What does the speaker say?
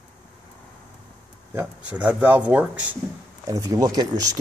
Yeah, so that valve works. And if you look at your